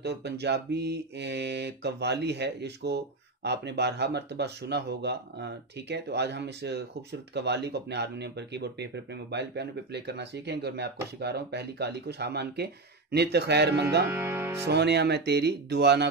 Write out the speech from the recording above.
और पंजाबी कव्वाली है जिसको आपने बारहा मरतबा सुना होगा, ठीक है। तो आज हम इस खूबसूरत कव्वाली को अपने हारमोनियम पर, कीबोर्ड पे, फिर अपने मोबाइल पियानो पे प्ले करना सीखेंगे और मैं आपको सिखा रहा हूँ पहली काली को सामान के नित खैर मंगा सोनिया मैं तेरी दुआ ना।